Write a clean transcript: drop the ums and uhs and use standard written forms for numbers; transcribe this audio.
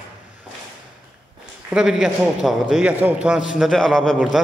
Bura bir yataq otağıdır. Yataq otağının içində də əlavə burada.